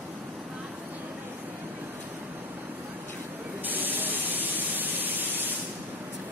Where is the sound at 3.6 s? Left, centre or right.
Right.